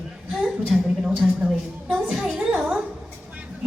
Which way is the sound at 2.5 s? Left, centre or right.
Right.